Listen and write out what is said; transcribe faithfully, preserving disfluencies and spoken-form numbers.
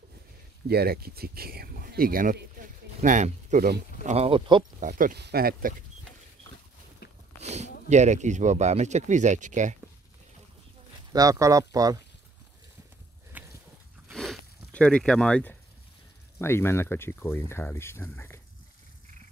Gyere, kicikém. Igen, ott. Nem, tudom. Aha, ott hopp, látod, mehettek. Gyere, kis babám, ez csak vizecske. Le a kalappal. Csörike majd. Na így mennek a csikóink, hál' Istennek.